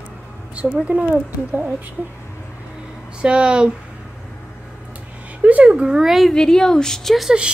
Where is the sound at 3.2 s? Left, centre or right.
Centre.